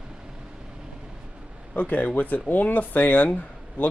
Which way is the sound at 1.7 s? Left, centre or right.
Left.